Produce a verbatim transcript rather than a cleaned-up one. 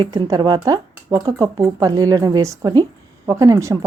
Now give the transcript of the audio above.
ఎక్కిన తర్వాత ఒక కప్పు పల్లీలను వేసుకొని ఒక నిమిషం.